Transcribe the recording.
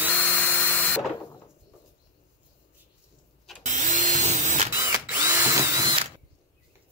(no speech)